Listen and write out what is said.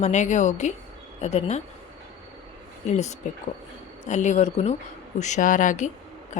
ಮನೆಗೆ ಹೋಗಿ ಅದನ್ನು ಇಳಿಸ್ಬೇಕು. ಅಲ್ಲಿವರೆಗೂ ಹುಷಾರಾಗಿ.